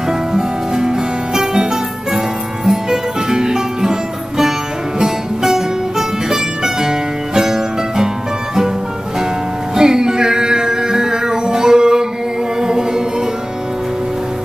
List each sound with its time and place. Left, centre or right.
0.3 s music: centre
9.8 s music: right